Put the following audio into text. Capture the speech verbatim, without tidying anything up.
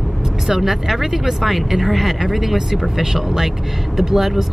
So nothing, everything was fine in her head. Everything was superficial. Like the blood was